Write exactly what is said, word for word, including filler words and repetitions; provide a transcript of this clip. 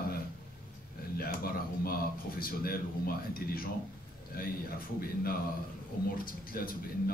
اللعابه راه هما professionnels وهما intelligents، يعرفوا بان الأمور تبدلات وبان.